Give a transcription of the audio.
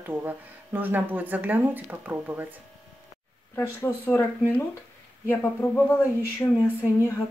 Готово. Нужно будет заглянуть и попробовать. Прошло 40 минут. Я попробовала, еще мясо не готово.